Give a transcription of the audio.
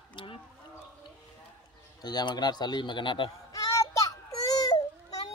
យ៉ាមកកណាត់សាលីមកកណាត់ទៅ។